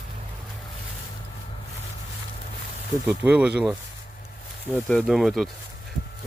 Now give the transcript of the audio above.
Тут выложила. Ну, это, я думаю, тут.